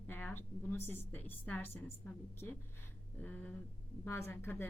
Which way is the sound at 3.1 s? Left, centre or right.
Centre.